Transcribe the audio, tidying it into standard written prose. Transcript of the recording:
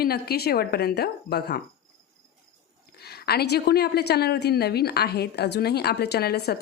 नक्की शेवटपर्यंत बघा. आणि जे कोणी आपल्या चॅनलवरती नवीन आहेत, अजूनही आपल्या चॅनलला.